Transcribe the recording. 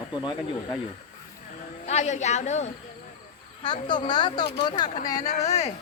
ตัวน้อยกันอยู่ได้อยู่ ก้าวยาวๆเด้อ ห้ามตกนะ ตกโดนหักคะแนนนะเฮ้ย